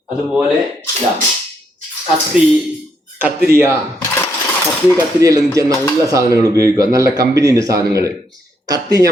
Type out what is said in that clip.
അതുപോലെ ഇതാ കത്തി, കത്തിരിയ, കത്തിരിയെല്ലാം വെച്ചാൽ നല്ല സാധനങ്ങൾ ഉപയോഗിക്കുക, നല്ല കമ്പനീന്റെ സാധനങ്ങൾ. കത്തി ഞാൻ.